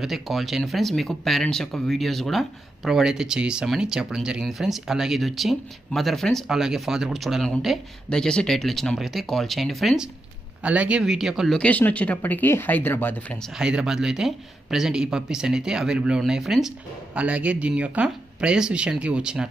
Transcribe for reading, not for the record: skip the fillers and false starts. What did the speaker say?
అయితే కాల్ చేయండి ఫ్రెండ్స్. మీకు పేరెంట్స్ యొక్క వీడియోస్ కూడా ప్రొవైడ్ అయితే చేయిస్తామని చెప్పడం జరిగింది ఫ్రెండ్స్. అలాగే ఇది వచ్చి మదర్ ఫ్రెండ్స్. అలాగే ఫాదర్ కూడా చూడాలనుకుంటే దయచేసి టైటిల్ ఇచ్చిన నెంబర్కి అయితే కాల్ చేయండి ఫ్రెండ్స్. అలాగే వీటి యొక్క లొకేషన్ వచ్చేటప్పటికి హైదరాబాద్ ఫ్రెండ్స్. హైదరాబాద్లో అయితే ప్రజెంట్ ఈ పప్పీస్ అనేది అవైలబుల్ ఉన్నాయి ఫ్రెండ్స్. అలాగే దీని యొక్క ప్రైస్ విషయానికి వచ్చిన.